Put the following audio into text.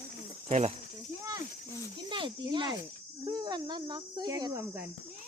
ใช่ล่ะ กินได้ติ กินได้ คืออันนั้นเนาะคือ แกงรวมกัน